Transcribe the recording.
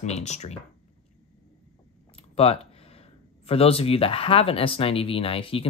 Mainstream. But for those of you that have an S90V knife, you can